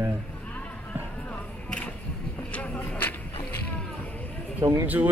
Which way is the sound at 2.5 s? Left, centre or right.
Left.